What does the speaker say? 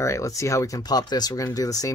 All right, let's see how we can pop this. We're going to do the same